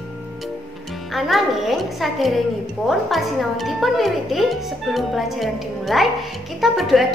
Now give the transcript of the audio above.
Ananging saderengipun pasinaon dipun wiwiti, sebelum pelajaran dimulai, kita berdoa.